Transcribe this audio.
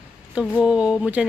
तो वो मुझे।